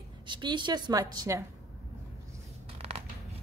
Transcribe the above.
Śpij się smacznie.